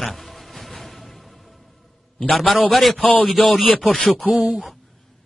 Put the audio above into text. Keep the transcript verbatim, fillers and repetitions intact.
در برابر پایداری پرشکوه.